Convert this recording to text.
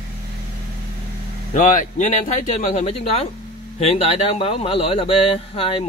Rồi, như anh em thấy trên màn hình máy chẩn đoán, hiện tại đang báo mã lỗi là B2.